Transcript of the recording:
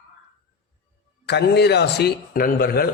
கன்னிராசி நண்பர்கள்.